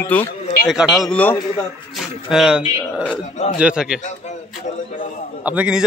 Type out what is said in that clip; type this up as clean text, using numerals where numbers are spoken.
কিন্তু এই কাঁঠালগুলো যে থাকে। আপনি কি নিজে?